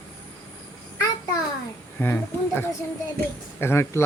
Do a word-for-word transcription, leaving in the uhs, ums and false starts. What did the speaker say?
আতার। হ্যাঁ। কোনটা পছন্দ দেখি। এখন একটু।